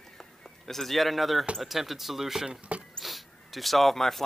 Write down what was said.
This is yet another attempted solution to solve my